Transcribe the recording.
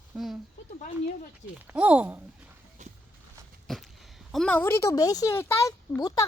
응. 그것도 많이 열었지. 어. 엄마, 우리도 매실 딸 못 따.